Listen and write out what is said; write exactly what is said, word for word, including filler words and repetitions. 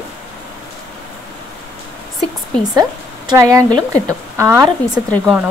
Six piece ട്രയാങ്കിളും കിട്ടും. ആറ് piece ത്രികോണവും.